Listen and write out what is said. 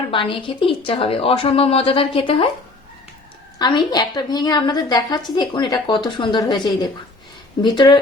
বানিয়ে খেতে ইচ্ছা হবে, অসম্ভব মজাদার খেতে হয়। আমি একটা ভেঙে আপনাদের দেখাচ্ছি, দেখুন এটা কত সুন্দর হয়েছে। এই দেখুন ভিতরে।